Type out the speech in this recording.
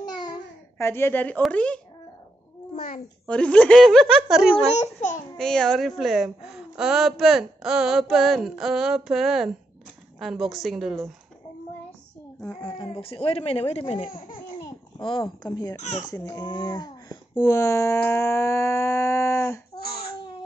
Hadiah dari Ori Man. Oriflame. Oriflame. Iya, Oriflame. Open, open, open. Unboxing dulu. Unboxing. Wait a minute, wait a minute. Oh, come here. Dari sini. Iya. Wah.